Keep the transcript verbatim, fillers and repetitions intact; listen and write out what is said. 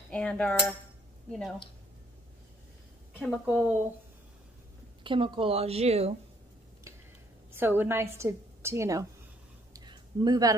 And our, you know, chemical, chemical au jus. So it would be nice to, to, you know, move out.